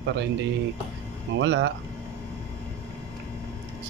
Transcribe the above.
Para hindi mawala.